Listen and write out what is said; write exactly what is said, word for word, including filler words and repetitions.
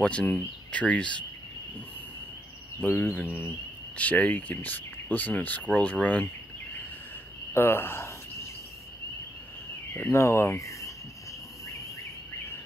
Watching trees move and shake and listening to squirrels run. Uh, but no, um,